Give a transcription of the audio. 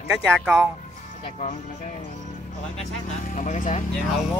Cá cha con. Cá cha con cái Không phải cá sát hả? Không phải cá sát. Dạ.